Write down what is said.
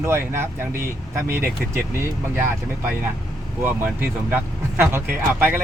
ด้วยนะครับอย่างดีถ้ามีเด็ก 17 นี้บางยาอาจจะไม่ไปนะกลัวเหมือนพี่สมรัก โอเคอ่ะไปกันเลย.